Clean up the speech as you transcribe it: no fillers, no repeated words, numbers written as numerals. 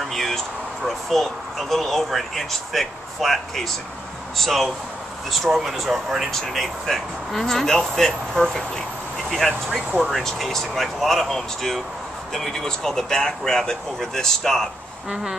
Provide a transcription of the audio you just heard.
Used for a little over an inch thick flat casing. So the storm windows are an inch and an eighth thick. So they'll fit perfectly. If you had 3/4 inch casing, like a lot of homes do, then we do what's called the back rabbet over this stop.